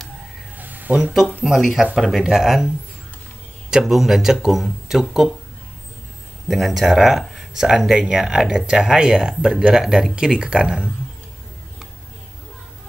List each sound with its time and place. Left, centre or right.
0.6 s a sound: right
1.4 s speech: centre
3.7 s speech: centre
6.5 s speech: centre